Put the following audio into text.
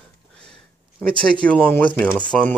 Let me take you along with me on a fun